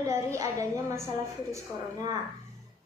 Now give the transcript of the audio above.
Dari adanya masalah virus corona.